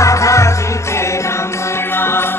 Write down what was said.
राधा जी के रमणा।